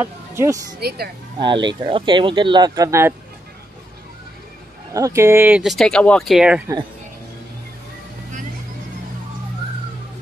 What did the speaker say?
Juice? Later. Later. Okay, well, good luck on that. Okay, just take a walk here.